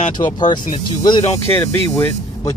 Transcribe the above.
To a person that you really don't care to be with, but